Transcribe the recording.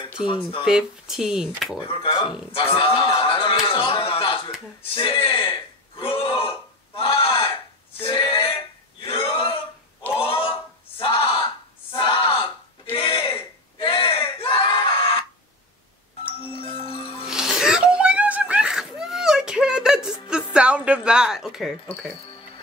15, 14. 10, 9, 8, 7, 6, 5, 4, 3, 2, 1. Oh my gosh, I can't. That's just the sound of that. Okay, okay.